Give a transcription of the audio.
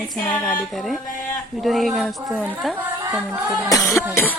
ಚೆನ್ನಾಗಿ ಆಡಿದ್ದಾರೆ. ವಿಡಿಯೋ ಹೇಗೆ ಅನಿಸ್ತು ಅಂತ ಕಮೆಂಟ್ ಕೂಡ ಮಾಡಿ ಹಾಗೂ.